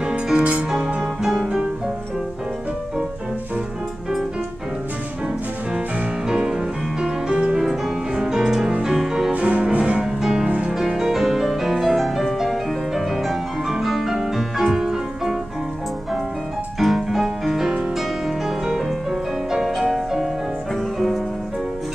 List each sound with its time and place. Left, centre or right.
0.1 s music: right
0.7 s music: centre
6.2 s music: centre
9.3 s music: right
10.2 s music: centre
16.8 s music: centre
19.5 s music: centre